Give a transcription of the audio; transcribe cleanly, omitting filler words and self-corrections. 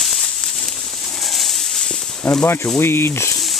And a bunch of weeds.